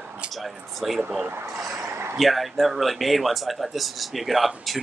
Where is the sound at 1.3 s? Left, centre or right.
Right.